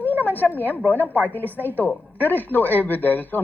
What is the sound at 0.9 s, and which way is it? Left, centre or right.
Speech, left.